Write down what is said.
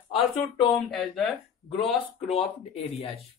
also termed as the gross cropped areas.